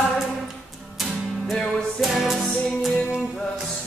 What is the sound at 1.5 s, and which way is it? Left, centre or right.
Music, centre.